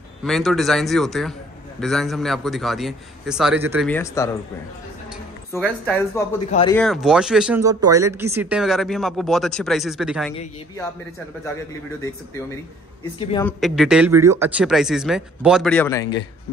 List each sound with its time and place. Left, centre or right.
0.2 s speech: centre
3.9 s a woman's voice: centre
5.5 s a woman's voice: centre
12.0 s a woman's voice: centre
13.5 s speech: centre